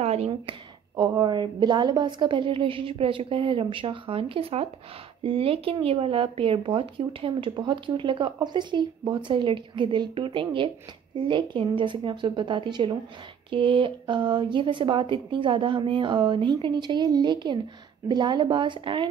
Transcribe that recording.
रही हूँ। और बिलाल अब्बास का पहले रिलेशनशिप रह चुका है रमशा खान के साथ, लेकिन ये वाला पेयर बहुत क्यूट है, मुझे बहुत क्यूट लगा। ऑब्वियसली बहुत सारी लड़कियों के दिल टूटेंगे, लेकिन जैसे कि मैं आपसे बताती चलूँ कि ये वैसे बात इतनी ज़्यादा हमें नहीं करनी चाहिए, लेकिन बिलाल अब्बास एंड।